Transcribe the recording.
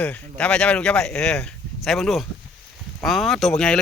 จับไว้ จับไว้ลูก จับไว้ ใส่เบิ่งดู ป๊าด โตบักใหญ่เล